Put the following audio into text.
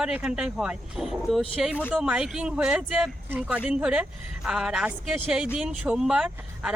এখানটায় হয়। তো সেই মতো মাইকিং হয়েছে কদিন ধরে, আর আজকে সেই দিন সোমবার। আর